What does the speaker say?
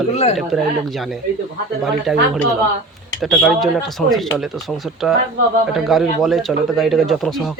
এটা প্রায় লোক জানে। বাড়িটা আমি ভরে দিলাম। তো একটা গাড়ির জন্য একটা সংসার চলে, তো সংসারটা একটা গাড়ির বলে চলে। তো গাড়িটাকে যত্ন সহ।